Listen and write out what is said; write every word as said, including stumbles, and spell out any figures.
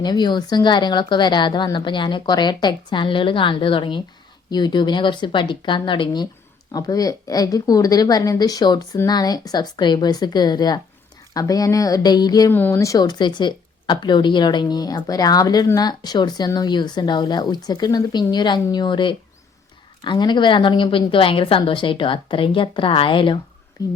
പിന്നെ വ്യൂസും കാര്യങ്ങളൊക്കെ വരാതെ വന്നപ്പോൾ ഞാൻ കുറേ ടെക് ചാനലുകൾ കാണൽ തുടങ്ങി, യൂട്യൂബിനെ കുറിച്ച് പഠിക്കാൻ തുടങ്ങി. അപ്പോൾ അതിൽ കൂടുതൽ പറയുന്നത് ഷോർട്സിൽ നിന്നാണ് സബ്സ്ക്രൈബേഴ്സ് കയറുക. അപ്പോൾ ഞാൻ ഡെയിലി ഒരു മൂന്ന് ഷോർട്സ് വെച്ച് അപ്ലോഡ് ചെയ്യാൻ തുടങ്ങി. അപ്പോൾ രാവിലെ ഇടുന്ന ഷോർട്സിനൊന്നും വ്യൂസ് ഉണ്ടാവില്ല, ഉച്ചയ്ക്ക് ഇടുന്നത് പിന്നെ ഒരു അഞ്ഞൂറ് അങ്ങനെയൊക്കെ വരാൻ തുടങ്ങിയപ്പോൾ എനിക്ക് ഭയങ്കര സന്തോഷമായിട്ടോ, അത്രയെങ്കിൽ അത്ര ആയാലോ. പിന്നെ.